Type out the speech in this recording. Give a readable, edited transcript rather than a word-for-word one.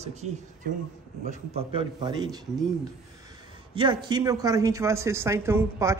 Isso aqui tem acho que um papel de parede lindo. E aqui, meu cara, a gente vai acessar então o pátio.